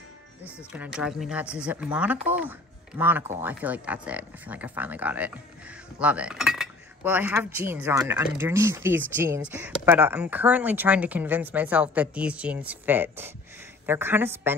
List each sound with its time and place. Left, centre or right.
0.7 s speech: centre
5.9 s cutlery: centre